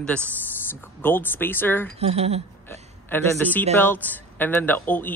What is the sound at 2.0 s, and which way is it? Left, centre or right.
Speech, centre.